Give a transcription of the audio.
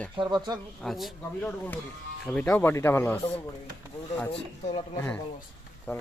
সার বাচ্চা। আচ্ছা। গাভীটাও double body. গাভীটাও বডিটা ভালো আছে। ডবল বডি গরুটা। আচ্ছা। তলা টলা সব ভালো আছে।